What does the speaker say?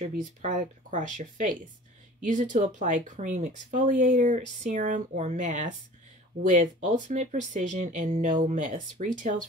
Distributes product across your face. Use it to apply cream exfoliator, serum, or mask with ultimate precision and no mess. Retails